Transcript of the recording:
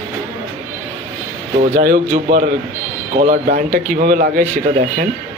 তো যাই হোক, জুব্বার কলার ব্যান্ডটা কিভাবে লাগায় সেটা দেখেন।